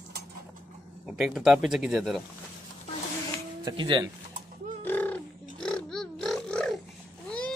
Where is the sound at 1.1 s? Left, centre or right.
Centre.